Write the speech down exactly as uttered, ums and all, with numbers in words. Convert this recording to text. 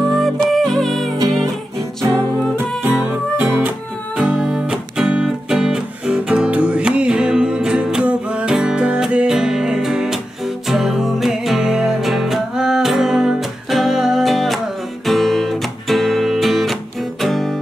दे, चाहूं मैं। तू ही है मुझको बता दे, चाहूं मैं।